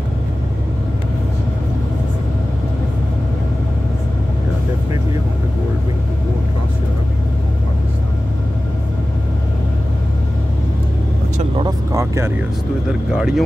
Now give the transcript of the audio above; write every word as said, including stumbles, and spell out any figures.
Yeah, definitely I want a Goldwing to go across Europe from Pakistan. अच्छा, lot of car carriers, तो इधर गाड़ियों।